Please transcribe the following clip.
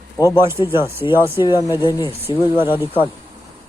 O başlıca siyasi ve medeni, sivil ve radikal.